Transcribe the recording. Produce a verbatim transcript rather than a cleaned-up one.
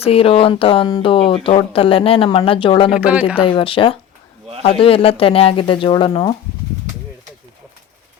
ಇರುವಂಥ ಒಂದು ತೋಟದಲ್ಲೇ ನಮ್ಮ ಅಣ್ಣ ಜೋಳನೂ ಬೆಳೆದಿದ್ದ ಈ ವರ್ಷ. ಅದು ಎಲ್ಲ ತೆನೆ ಆಗಿದೆ ಜೋಳನು.